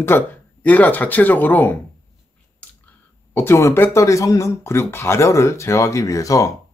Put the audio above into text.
그러니까 얘가 자체적으로 어떻게 보면 배터리 성능 그리고 발열을 제어하기 위해서.